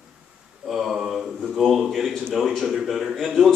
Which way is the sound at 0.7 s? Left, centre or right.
Centre.